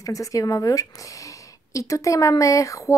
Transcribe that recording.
Francuskiej wymowy już. I tutaj mamy.